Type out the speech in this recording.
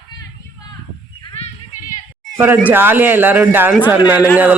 அப்புறம் ஜாலியாக எல்லோரும் டான்ஸ் ஆடினானுங்க.